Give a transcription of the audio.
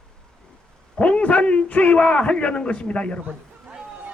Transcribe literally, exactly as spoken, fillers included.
공산주의화 하려는 것입니다, 여러분.